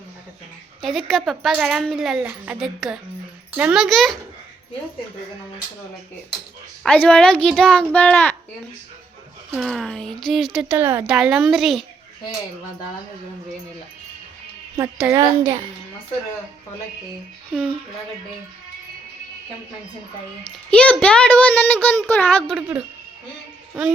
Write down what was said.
ಎದಕ್ಕೆ? ಪಪ್ಪಾಗ ಆರಾಮಿಲ್ಲಲ್ಲ ಅದಕ್ಕೆ. ನಮಗೆ? ಹೇಳ್ತೀನಿ ರೀ, ಇದು ನಮ್ಮ ಮೊಸರು ಅವಲಕ್ಕಿ. ಅದ್ರೊಳಗೆ ಇದು ಹಾಕ್ಬೇಡ. ಏನು? ಹಾಂ, ಇದು ಇರ್ತೈತಲ್ಲ ದಾಳಂಬ್ರಿ. ಏ ಇಲ್ವಾ, ದಾಳಂಬ್ರಿ ಗಿಳಂಬ್ರಿ ಏನಿಲ್ಲ. ಮತ್ತದ ಅಂದೆ. ಮೊಸರು, ಅವಲಕ್ಕಿ, ಉಳ್ಳಾಗಡ್ಡಿ, ಕೆಂಪು ಮೆಣಸಿನ್ಕಾಯಿ. ಏ ಬ್ಯಾಡವ, ನನಗೊಂದು ಕೂಡ ಹಾಕ್ಬಿಡ್ಬಿಡು.